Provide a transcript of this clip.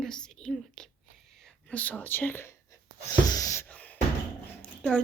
Göstereyim bakayım. Nasıl olacak?